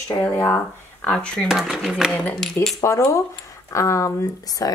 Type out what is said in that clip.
Australia, our Trumatch is in this bottle. So